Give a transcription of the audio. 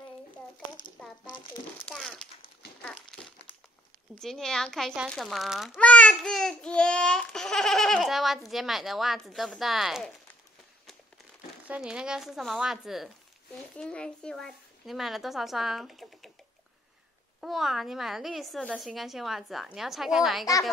欢迎收看宝宝频道。你今天要开箱什么？袜子节。你在袜子节买的袜子对不对？所以你那个是什么袜子？新干线袜子。你买了多少双？哇，你买了绿色的新干线袜子啊！你要拆开哪一个给？